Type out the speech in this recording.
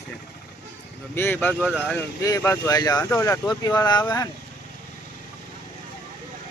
બે બાજુ હાલ્યા તો ઓલા ટોપી વાળા આવે છે ને.